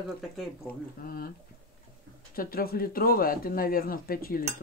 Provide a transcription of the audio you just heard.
Таке і повне. Це трьохлітрове, а ти, мабуть, в 5-літрове.